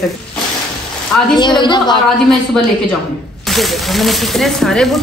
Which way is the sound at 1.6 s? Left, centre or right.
Centre.